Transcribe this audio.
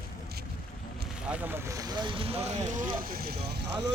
ಇದನ್ನ ನೀವು.